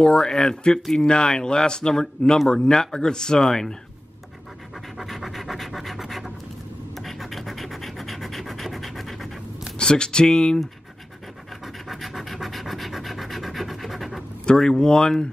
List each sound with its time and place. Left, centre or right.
0.0 s speech: centre
3.4 s speech: centre
4.9 s scratch: centre
9.8 s speech: left
11.6 s scratch: centre
14.7 s speech: centre